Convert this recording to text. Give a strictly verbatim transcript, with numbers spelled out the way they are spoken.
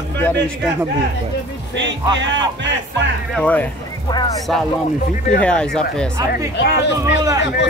Garanhuns, Pernambuco. vinte reais a peça. Olha, salame vinte reais a peça ali.